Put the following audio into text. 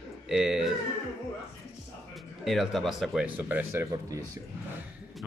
E in realtà basta questo per essere fortissimo.